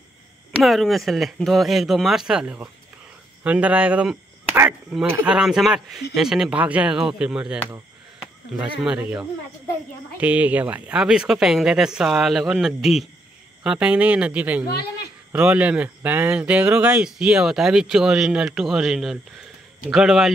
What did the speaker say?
मारूंगा साले, दो एक दो मार साले को, अंदर आएगा तो आराम से मार, ऐसे नहीं भाग जाएगा वो, फिर मर जाएगा वो। बस मर गया वो। ठीक है भाई, अब इसको फेंक देते साले को नदी। कहाँ फेंक देंगे? नदी फेंक देंगे, रोले में। भैंस देख रहे हो गाइस, ये होता है बिच्छू original to original Garhwali.